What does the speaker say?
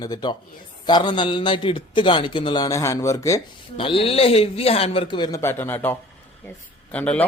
കേട്ടോ. കാരണം നന്നായിട്ട് എടുത്ത് കാണിക്കുന്നുള്ളതാണ് ഹാൻഡ് വർക്ക്. നല്ല heavy hand work വരുന്ന പാറ്റേൺ ആട്ടോ. കണ്ടല്ലോ.